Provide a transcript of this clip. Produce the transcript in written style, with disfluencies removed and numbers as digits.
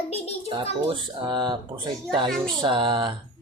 Tapos, proceed tayo sa